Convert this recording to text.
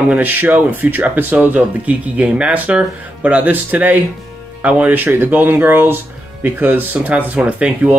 I'm going to show in future episodes of the Geeky Game Master. But this today, I wanted to show you the Golden Girls because sometimes I just want to thank you all.